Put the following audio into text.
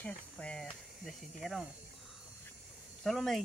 Pues decidieron. Solo me